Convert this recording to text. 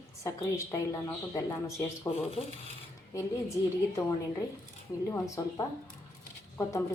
ಸಕ್ಕರೆ ಇಷ್ಟ ಇಲ್ಲ ಅನ್ನೋರು ಬೆಲ್ಲನೂ ಸೇರಿಸ್ಕೋಬೋದು. ಇಲ್ಲಿ ಜೀರಿಗೆ ತೊಗೊಂಡೀನಿ ರೀ. ಇಲ್ಲಿ ಒಂದು ಸ್ವಲ್ಪ ಕೊತ್ತಂಬರಿ.